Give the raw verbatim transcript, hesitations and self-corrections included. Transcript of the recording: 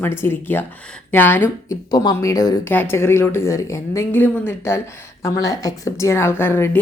മടിച്ചിരിക്കുക. ഞാനും ഇപ്പോൾ മമ്മിയുടെ ഒരു കാറ്റഗറിയിലോട്ട് കയറി. എന്തെങ്കിലും ഒന്നിട്ടാൽ നമ്മളെ അക്സെപ്റ്റ് ചെയ്യാൻ ആൾക്കാർ റെഡി.